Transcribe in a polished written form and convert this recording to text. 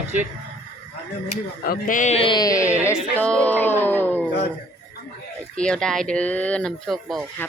โอเค let's go. ไปเที่ยวได้เด้อนำโชคบอกครับ.